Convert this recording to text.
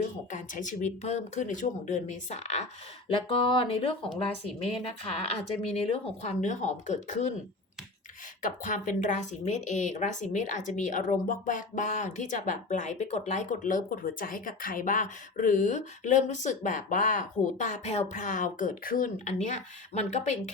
รื่องของการใช้ชีวิตเพิ่มขึ้นในช่วงของเดือนเมษา แล้วก็ในเรื่องของราศีเมษนะคะ อาจจะมีในเรื่องของความเนื้อหอมเกิดขึ้น กับความเป็นราศีเมษเอง ราศีเมษอาจจะมีอารมณ์วอกแวกบ้าง ที่จะแบบไหลไปกดไลค์กด love กดหัวใจให้กับใครบ้าง หรือเริ่มรู้สึกแบบว่าหูตาแพรวๆเกิดขึ้น อันเนี้ยมันก็เป็น